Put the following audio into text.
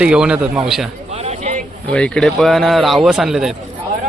घेऊन येतात मावश्या. इकडे पण रावस आणले आहेत.